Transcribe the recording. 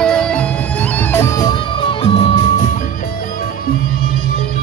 (no speech)